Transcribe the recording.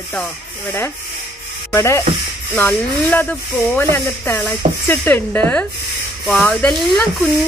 കേട്ടോ. ഇവിടെ നല്ലതുപോലെ അങ്ങ് തിളച്ചിട്ടുണ്ട്. വാ, ഇതെല്ലാം കുഞ്ഞു.